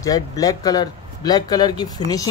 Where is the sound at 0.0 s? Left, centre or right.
Centre.